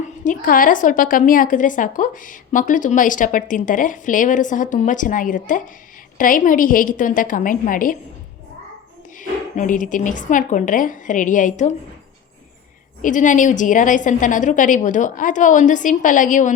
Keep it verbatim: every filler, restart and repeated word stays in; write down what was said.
ನೀವು ಖಾರ ಸ್ವಲ್ಪ ಕಮ್ಮಿ ಹಾಕಿದ್ರೆ ಸಾಕು, ಮಕ್ಕಳು ತುಂಬ ಇಷ್ಟಪಟ್ಟು ತಿಂತಾರೆ. ಫ್ಲೇವರು ಸಹ ತುಂಬ ಚೆನ್ನಾಗಿರುತ್ತೆ. ಟ್ರೈ ಮಾಡಿ ಹೇಗಿತ್ತು ಅಂತ ಕಮೆಂಟ್ ಮಾಡಿ. ನೋಡಿ, ಈ ರೀತಿ ಮಿಕ್ಸ್ ಮಾಡಿಕೊಂಡ್ರೆ ರೆಡಿ ಆಯಿತು. ಇದನ್ನು ನೀವು ಜೀರಾ ರೈಸ್ ಅಂತನಾದರೂ ಕರಿಬೋದು, ಅಥವಾ ಒಂದು ಸಿಂಪಲಾಗಿ ಒಂದು.